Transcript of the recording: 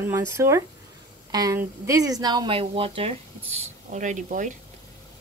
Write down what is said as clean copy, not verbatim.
Mansour. And this is now my water. It's already boiled.